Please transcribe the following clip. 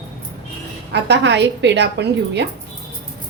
आता हा एक पेढा आपण घेऊया.